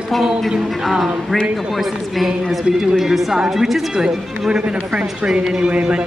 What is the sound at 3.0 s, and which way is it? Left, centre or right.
Speech, centre.